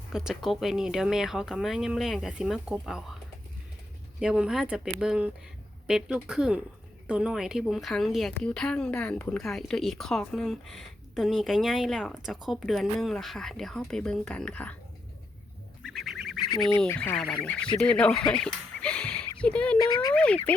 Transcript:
ก็จะกบไว้นี่เดี๋ยวแม่เขาก็มายามแลงก็สิมากบเอา เดี๋ยวบุ๋มพาจะไปเบิงเป็ดลูกครึ่งตัวน้อยที่บุ๋มขังแยกอยู่ทางด้านผุนค่ะตัวอีกคอกหนึง ตัวนี้ก็ใหญ่แล้วจะครบเดือนหนึงแล้วค่ะ เดี๋ยวเราไปเบิ่งกันค่ะ นี่ค่ะบัดนี้ขี้ดื้อน้อย ขี้ดื้อน้อยเป็ด